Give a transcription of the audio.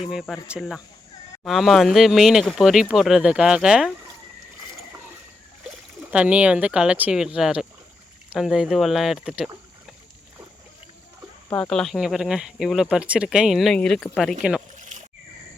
பறிச்சிடலாம். மாமா வந்து மீனுக்கு பொறி போடுறதுக்காக தண்ணியை வந்து களைச்சி விடுறாரு. அந்த இதுவெல்லாம் எடுத்துகிட்டு பார்க்கலாம். இங்கே பாருங்க, இவ்வளோ பறிச்சிருக்கேன், இன்னும் இருக்குது பறிக்கணும்.